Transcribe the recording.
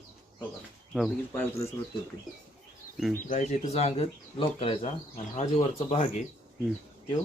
हो का? लगेच पाय उचलायला सुरुवात करते. गायच्या इथं जांगत लॉक करायचा आणि हा जो वरचा भाग आहे. तो.